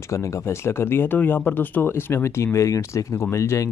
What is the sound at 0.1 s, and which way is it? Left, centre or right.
Speech, left.